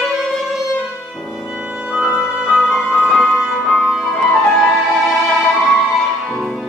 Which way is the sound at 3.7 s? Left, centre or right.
Centre.